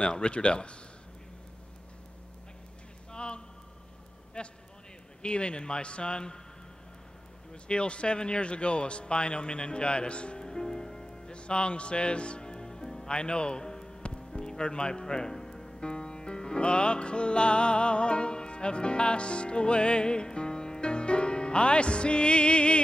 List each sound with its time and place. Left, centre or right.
0.0 s a man's voice: left
3.1 s a sound: left
4.4 s a man's voice: left
7.6 s a man's voice: left
10.4 s music: centre
11.3 s music: left
13.1 s speech: left
14.0 s music: left
14.6 s a man's voice: left
15.8 s music: left